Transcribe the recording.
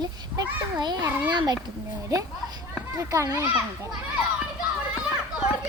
പെട്ടുപോയി ഇറങ്ങാൻ പറ്റുന്ന ഒരു ട്രിക്കാണ് ഞാൻ പറഞ്ഞത്.